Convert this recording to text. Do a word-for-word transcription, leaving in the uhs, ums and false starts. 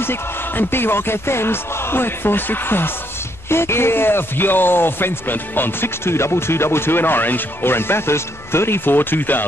Music and B-Rock F M's Workforce Requests. If your fence on six two two two two two in Orange or in Bathurst thirty-four two thousand.